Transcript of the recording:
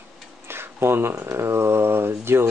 Он делает.